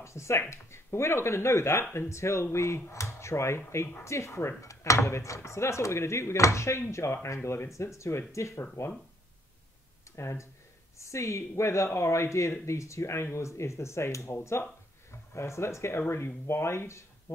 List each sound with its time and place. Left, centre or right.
0.0 s speech: left
10.1 s speech: left